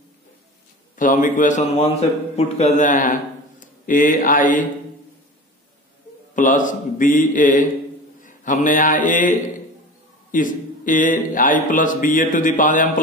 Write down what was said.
From equation 1 से put कर रहे हैं, a I plus b a, हमने यहाँ ए इस a I plus b a to the power m।